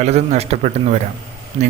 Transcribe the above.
പലതും നഷ്ടപ്പെട്ടെന്ന് വരാം.